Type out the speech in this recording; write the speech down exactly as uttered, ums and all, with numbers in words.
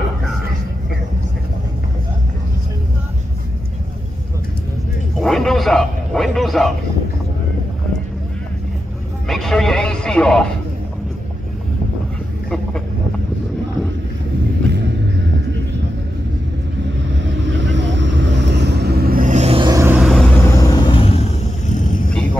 Windows up, windows up. Make sure your A C off. Eagle.